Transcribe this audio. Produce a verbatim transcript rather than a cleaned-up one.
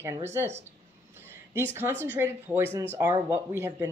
Can resist. These concentrated poisons are what we have been